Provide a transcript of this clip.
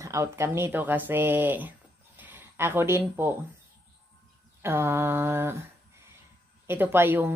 Outcome nito kasi ako din po, ito pa yung